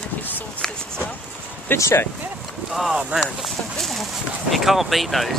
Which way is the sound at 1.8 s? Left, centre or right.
Left.